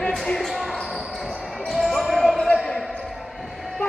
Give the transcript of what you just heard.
Dobre, dobre, lepiej.